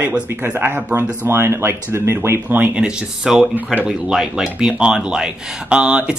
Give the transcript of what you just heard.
It was because I have burned this one like to the midway point and it's just so incredibly light, like beyond light. It's